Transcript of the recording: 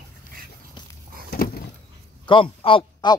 Come, out, out.